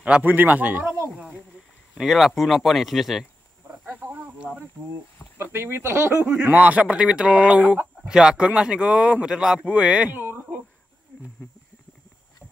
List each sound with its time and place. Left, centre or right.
0.0 s speech: right
2.0 s speech: centre
3.8 s a sound: right
5.4 s speech: right
6.1 s speech: right
8.1 s speech: centre
9.7 s speech: centre
10.0 s a sound: right